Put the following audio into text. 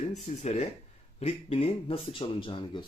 Sizlere ritminin nasıl çalınacağını göstereyim.